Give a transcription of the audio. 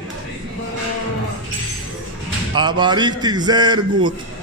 Aber richtig sehr gut.